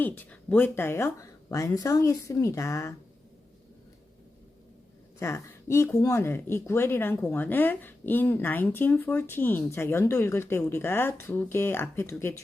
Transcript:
뭐 했다예요? 완성했습니다. 자, 이 공원을, 이 구엘이란 공원을 in 1914. 자, 연도 읽을 때 우리가 두 개, 앞에 두 개,